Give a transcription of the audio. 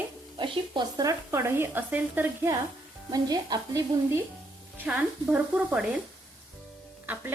अशी पसरट कढई असेल तर घ्या, म्हणजे आपली बुंदी छान भरपूर पडेल. आपल्या.